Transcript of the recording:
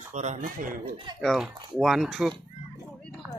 बारानो खालायनांगौ। औ 1 2।